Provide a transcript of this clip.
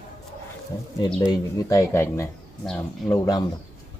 Đấy, nên đây những cái tay cành này làm lâu năm rồi.